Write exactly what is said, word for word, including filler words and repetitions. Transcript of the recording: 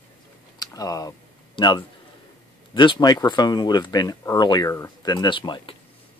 Uh, now, this microphone would have been earlier than this mic.